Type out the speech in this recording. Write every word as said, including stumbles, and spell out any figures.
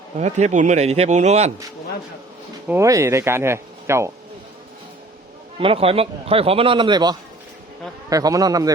เออเทปูนเมื่อไหร่นี่เทปูนเมื่อวาน โอ้ยได้การแท้เจ้า มันคอยมาคอยขอมานอนนำเลยบ่ คอยขอมานอนนำเลย